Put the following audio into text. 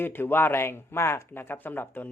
ถือว่าแรงมากนะครับสำหรับตัว